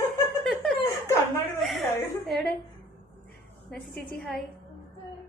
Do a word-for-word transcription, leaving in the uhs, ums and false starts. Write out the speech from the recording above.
കണ്ണാടി നോക്കി. എവിടെ മെസ്സി ചേച്ചി? ഹായ്.